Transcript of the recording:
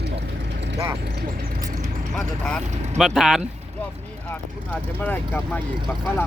จ้า มาตรฐาน มาตรฐาน รอบนี้อาจคุณอาจจะไม่ได้กลับมาอีกบักฝรั่ง